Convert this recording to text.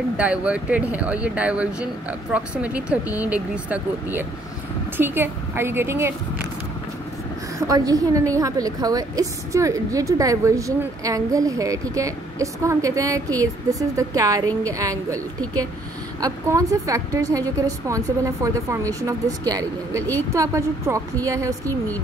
Diverted है और ये diversion approximately 13 degrees तक होती है, ठीक है। Are you getting it? और यही इन्होंने यहाँ पे लिखा हुआ है। ये जो डाइवर्जन एंगल है, ठीक है, इसको हम कहते हैं कि this is the carrying angle, ठीक है। अब कौन से फैक्टर्स हैं जो कि रिस्पॉन्सिबल हैं for the formation of this carrying angle? एक तो आपका जो ट्रॉक्लिया है उसकी।